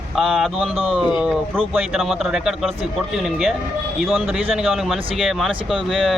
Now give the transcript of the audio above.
ಅದು ಒಂದು ಪ್ರೂಫ್ ಐತೆ ನಮ್ಮ ಹತ್ರ, ರೆಕಾರ್ಡ್ ಕಳಿಸ್ತೀವಿ, ಕೊಡ್ತೀವಿ ನಿಮಗೆ. ಇದೊಂದು ರೀಸನ್ಗೆ ಅವನಿಗೆ ಮನಸ್ಸಿಗೆ ಮಾನಸಿಕ.